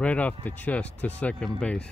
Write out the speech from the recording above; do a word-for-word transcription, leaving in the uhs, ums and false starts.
Right off the chest to second base.